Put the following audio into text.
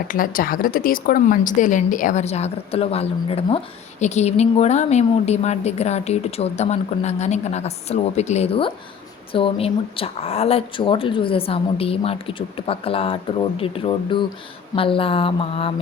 అట్లా జాగ్రత్త తీసుకోవడం మంచిదేలేండి, ఎవరి జాగ్రత్తలో వాళ్ళు ఉండడము. ఇక ఈవినింగ్ కూడా మేము డీమార్ట్ దగ్గర అటు ఇటు చూద్దాం అనుకున్నాం, కానీ ఇంకా నాకు అస్సలు ఓపిక లేదు. సో మేము చాలా చోట్ల చూసేసాము డీమార్ట్కి చుట్టుపక్కల, అటు రోడ్డు ఇటు రోడ్డు, మళ్ళా మా.